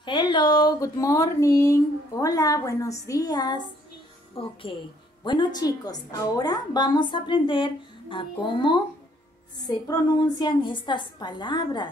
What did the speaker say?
Hello, good morning. Hola, buenos días. Ok, bueno chicos, ahora vamos a aprender a cómo se pronuncian estas palabras.